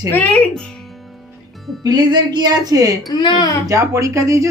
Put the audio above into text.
Please. প্লিজের কি আছে? না। যা পরীক্ষা দিয়েছো।